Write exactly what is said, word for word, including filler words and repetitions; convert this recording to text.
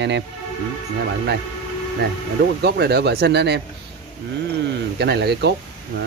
Anh em. Ừ, hai bạn đây nè, rút cái cốt ra để vệ sinh đó anh em. Ừ, cái này là cái cốt.